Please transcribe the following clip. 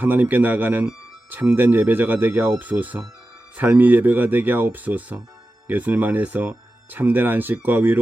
하나님께 나아가는 참된 예배자가 되게 하옵소서. 삶이 예배가 되게 하옵소서. 예수님 안에서 참된 안식과 위로.